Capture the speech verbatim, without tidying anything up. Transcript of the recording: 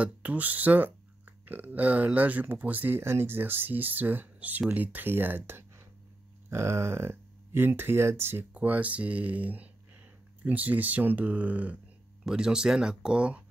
À tous, euh, là je vais proposer un exercice sur les triades. Euh, une triade, c'est quoi? C'est une succession de... Bon, disons, c'est un accord.